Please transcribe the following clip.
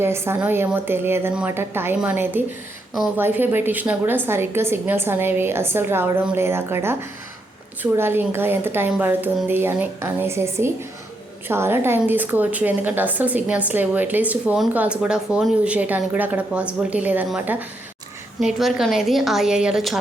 చేస్తానో ఏమో తెలియదు అనమాట. టైం అనేది వైఫై పెట్టించినా కూడా సరిగ్గా సిగ్నల్స్ అనేవి అస్సలు రావడం లేదు అక్కడ. చూడాలి ఇంకా ఎంత టైం పడుతుంది అనేసి. చాలా టైం తీసుకోవచ్చు, ఎందుకంటే అస్సలు సిగ్నల్స్ లేవు. At least phone calls కూడా, ఫోన్ యూజ్ చేయడానికి కూడా అక్కడ పాసిబిలిటీ లేదనమాట. నెట్వర్క్ అనేది ఆ ఏరియాలో చాలా.